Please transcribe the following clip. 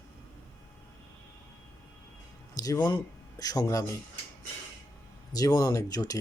জীবন সংগ্রামী, জীবন অনেক জটিল।